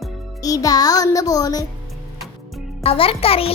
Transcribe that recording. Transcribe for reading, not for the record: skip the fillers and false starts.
ഇതാ ഒന്ന് പോന്ന്. അവർക്കറിയില്ല.